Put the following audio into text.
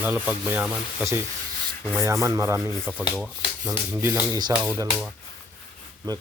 Lalo pag mayaman. Kasi ang mayaman maraming ipapagawa. Hindi lang isa o dalawa. May